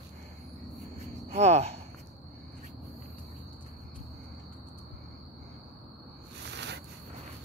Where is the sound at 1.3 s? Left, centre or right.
Right.